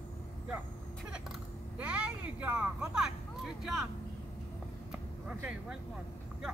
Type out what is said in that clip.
Go. There you go. Go back. Good job. Okay, one more. Go.